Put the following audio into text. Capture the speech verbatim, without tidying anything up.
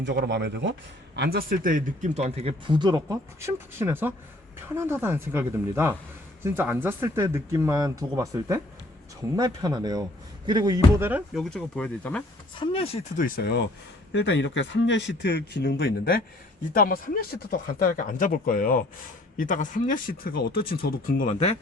개인적으로 마음에 들고 앉았을 때의 느낌 또한 되게 부드럽고 푹신푹신해서 편안하다는 생각이 듭니다. 진짜 앉았을 때 느낌만 두고 봤을 때 정말 편하네요. 그리고 이 모델은 여기저기 보여드리자면 삼 열 시트도 있어요. 일단 이렇게 삼 열 시트 기능도 있는데 이따 한번 삼 열 시트도 간단하게 앉아볼 거예요. 이따가 삼 열 시트가 어떨지 저도 궁금한데.